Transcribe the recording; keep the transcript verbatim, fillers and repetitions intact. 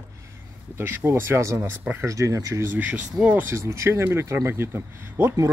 Эта школа связана с прохождением через вещество, с излучением электромагнитным. Вот.